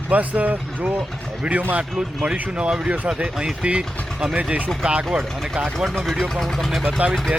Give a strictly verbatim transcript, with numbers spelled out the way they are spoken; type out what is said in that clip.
બસ જો વિડીયોમાં આટલું જ. મળીશું નવા વિડીયો સાથે. અહીંથી અમે જઈશું કાગવડ અને કાગવડનો વિડીયો પણ હું તમને બતાવીશ. બે.